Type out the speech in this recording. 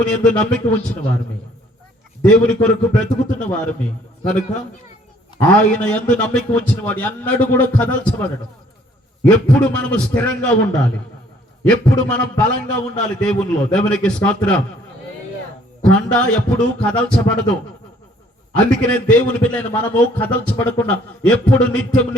యందు నమ్మిక ఉంచిన వారమే, దేవుని కొరకు బ్రతుకుతున్న వారమే. కనుక ఆయన యందు నమ్మిక ఉంచిన వాడు ఎన్నడూ కూడా కదల్చబడడు. ఎప్పుడు మనము స్థిరంగా ఉండాలి, ఎప్పుడు మనం బలంగా ఉండాలి దేవునిలో. దేవునికి స్తోత్రం. కొండ ఎప్పుడు కదల్చబడదు. అందుకనే దేవుని బిడ్డలైన మనము కదల్చబడకుండా ఎప్పుడు నిత్యం.